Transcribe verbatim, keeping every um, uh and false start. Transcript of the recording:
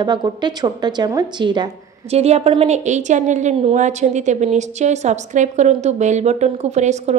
ଦେବା ଗୋଟେ ଛୋଟ ଚାମଚ ଜିରା। ଯଦି ଆପଣମାନେ ଏଇ ଚ୍ୟାନେଲରେ ନୂଆ ଅଛନ୍ତି, ତେବେ ନିଶ୍ଚୟ ସବସ୍କ୍ରାଇବ୍ କରନ୍ତୁ, ବେଲ୍ ବଟନକୁ ପ୍ରେସ୍ କରନ୍ତୁ।